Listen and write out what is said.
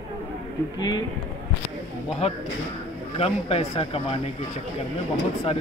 क्योंकि बहुत कम पैसा कमाने के चक्कर में बहुत सारे।